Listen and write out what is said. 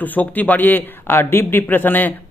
শক্তি বাড়িয়ে ডিপ ডিপ্রেশনে।